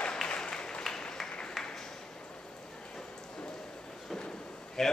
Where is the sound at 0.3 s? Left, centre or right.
Centre.